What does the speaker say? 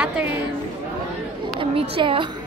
Catherine and Michelle.